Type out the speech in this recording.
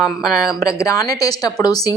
మన గ్రానైట్ వేసేటప్పుడు సింక్.